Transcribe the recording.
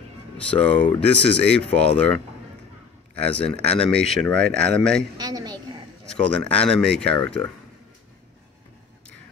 So this is Ape Father as an animation, right? Anime? Anime character. It's called an anime character.